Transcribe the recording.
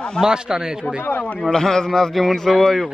ماش تانه یې جوړې. مړه ناست ناست دې مونږ څه وایو.